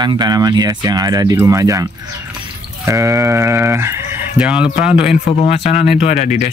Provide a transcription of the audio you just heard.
Tanaman hias yang ada di Lumajang. Jangan lupa untuk info pemesanan itu ada di